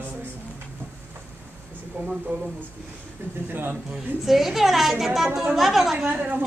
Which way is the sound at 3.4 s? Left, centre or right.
Right.